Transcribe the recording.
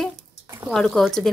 వాడుకోవచ్చు.